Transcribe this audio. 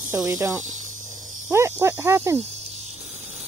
So we don't... What happened?